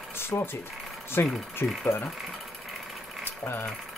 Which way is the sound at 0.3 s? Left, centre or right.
Left.